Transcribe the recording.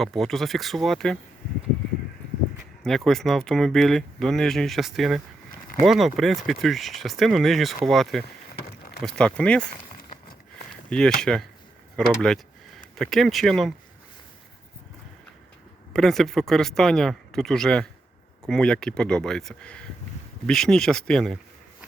Капоту зафіксувати якось на автомобілі до нижньої частини. Можна, в принципі, цю частину нижню сховати ось так вниз. Є ще роблять таким чином. Принцип використання тут уже кому як і подобається. Бічні частини.